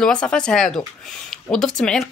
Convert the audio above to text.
الوصفات هادو. وضفت معلقه.